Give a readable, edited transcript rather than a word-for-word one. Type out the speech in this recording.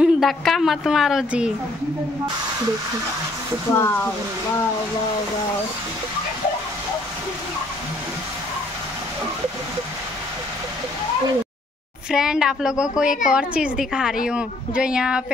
धक्का मत मारो जी। देखो, वाह वाह वाह वाह। फ्रेंड, आप लोगों को एक और चीज़ दिखा रही हूँ जो यहाँ पे।